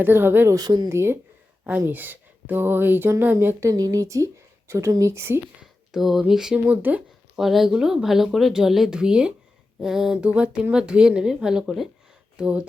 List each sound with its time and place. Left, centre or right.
0.0 s a woman's voice: right
0.5 s speech: right
0.9 s a woman's voice: right
1.9 s speech: right
3.6 s speech: right
5.9 s speech: centre
6.7 s speech: right
7.3 s speech: centre
10.2 s speech: centre